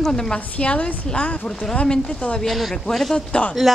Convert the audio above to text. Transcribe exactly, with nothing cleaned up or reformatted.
Con demasiado slang. Afortunadamente todavía lo recuerdo todo. La